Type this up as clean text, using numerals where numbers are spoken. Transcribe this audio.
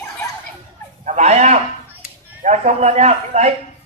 Làm lại không? Rồi xung lên nha, chuẩn bị.